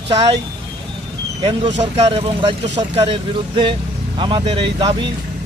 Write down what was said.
চাই কেন্দ্র সরকার এবং রাজ্য সরকারের বিরুদ্ধে আমাদের এই দাবি।